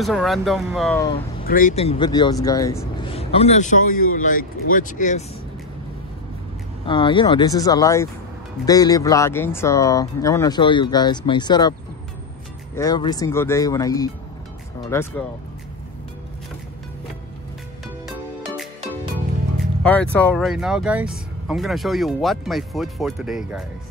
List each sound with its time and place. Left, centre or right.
0.0 s speech: centre
1.4 s speech: left
6.9 s speech: centre
12.7 s speech: centre
19.6 s speech: centre